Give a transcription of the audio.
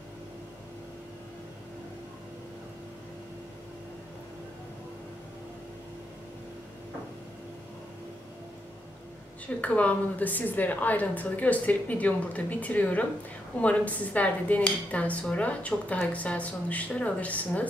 Şöyle kıvamını da sizlere ayrıntılı gösterip videomu burada bitiriyorum. Umarım sizler de denedikten sonra çok daha güzel sonuçlar alırsınız.